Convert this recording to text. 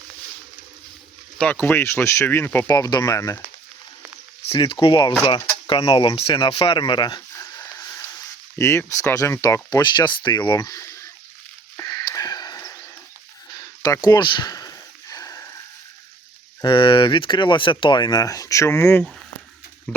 Так вийшло, що він попав до мене. Слідкував за каналом сина фермера і, скажімо так, пощастило. Також відкрилася тайна, чому.